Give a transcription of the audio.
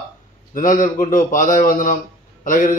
ధన్యవాదాలు తెలుపుకుంటూ పాదాభివందనం. అలాగే.